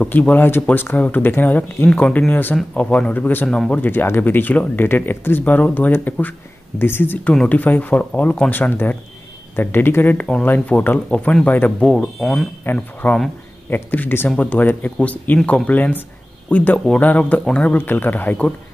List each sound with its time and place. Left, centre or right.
0.3 s speech: left
1.9 s speech: centre
3.4 s speech: centre
3.7 s speech: left
11.8 s speech: centre
12.7 s speech: left
13.0 s speech: left
17.7 s speech: left